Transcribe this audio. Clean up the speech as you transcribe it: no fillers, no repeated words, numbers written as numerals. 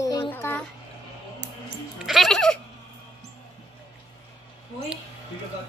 Ka. Uy.